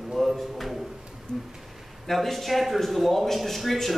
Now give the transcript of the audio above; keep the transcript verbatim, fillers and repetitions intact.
Loves the Lord. Now, this chapter is the longest description.